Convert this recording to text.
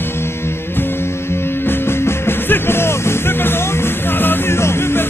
Sin perdón, sin perdón, nada.